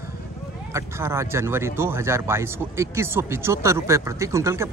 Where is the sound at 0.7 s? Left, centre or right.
Centre.